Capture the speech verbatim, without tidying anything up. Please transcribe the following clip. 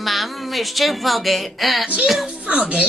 Ma'am, Mister Pogi. Uh, Sino Pogi?